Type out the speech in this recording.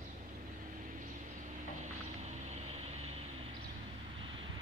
(no speech)